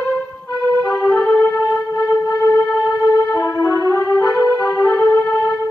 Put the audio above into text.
(no speech)